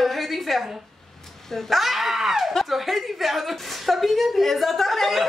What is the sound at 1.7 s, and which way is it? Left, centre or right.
A woman's voice, centre.